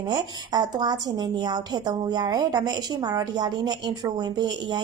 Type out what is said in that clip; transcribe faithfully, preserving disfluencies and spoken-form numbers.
နဲ့အဲသွားချင်တဲ့နေရာကိုထည့်သုံးလို့ရတယ်ဒါပေမဲ့အရှိမတော့ဒီဟာလေးနဲ့ intro ဝင်ပေးအရန်။